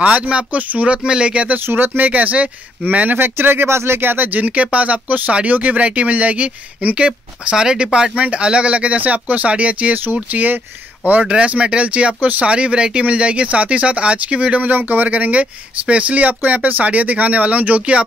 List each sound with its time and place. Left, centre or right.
0.0 s speech: right
1.0 s speech: right
1.7 s speech: right
2.0 s speech: right
3.2 s speech: right
4.5 s speech: right
7.1 s speech: centre
8.2 s speech: right
10.3 s speech: right
11.1 s speech: right
14.7 s speech: right